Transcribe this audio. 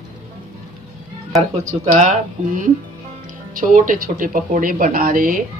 तैयार हो चुका। हम छोटे छोटे पकोड़े बना रहे।